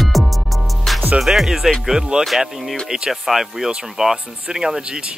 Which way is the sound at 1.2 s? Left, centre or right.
Centre.